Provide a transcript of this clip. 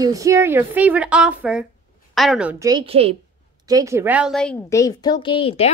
You hear your favorite author. I don't know, J.K. Rowling, Dav Pilkey,